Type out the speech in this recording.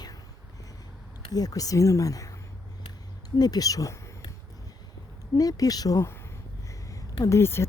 Якось він у мене не пішов. Не пішов. От дивіться.